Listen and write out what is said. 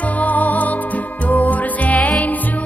God door zijn.